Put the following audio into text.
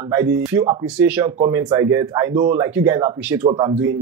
And by the few appreciation comments I get, I know like you guys appreciate what I'm doing.